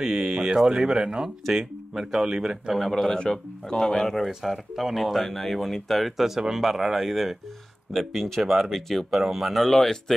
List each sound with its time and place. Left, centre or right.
0.0 s speech: centre
1.4 s speech: centre
3.1 s a man's voice: left
4.3 s speech: centre
9.7 s a man's voice: centre